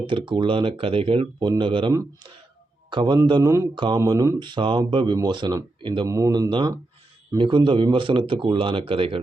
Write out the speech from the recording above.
உள்ளான கதைகள் பொன்னகரம், கவந்தனும் காமனும், சாப விமோசனம். இந்த மூணும் தான் மிகுந்த விமர்சனத்துக்கு உள்ளான கதைகள்.